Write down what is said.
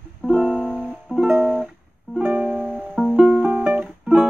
(no speech)